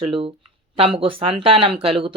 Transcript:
తమకు సంతానం కలుగుతుంది.